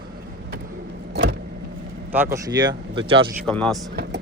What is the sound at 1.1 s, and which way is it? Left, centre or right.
Vehicle, right.